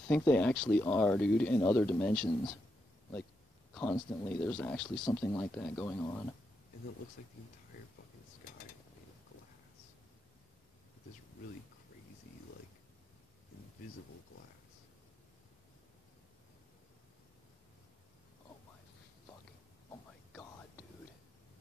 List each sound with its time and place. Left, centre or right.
0.1 s speech: centre
3.7 s speech: centre
7.2 s speech: left